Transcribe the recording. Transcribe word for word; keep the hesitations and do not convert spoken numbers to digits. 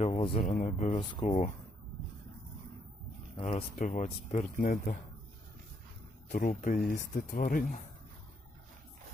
Озера не обов'язково розпивати спиртне да трупи їсти тварин.